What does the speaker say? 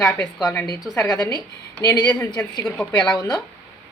ఆపేసుకోవాలండి. చూసారు కదండి నేను చేసిన చింత చిగురు పప్పు ఎలా ఉందో.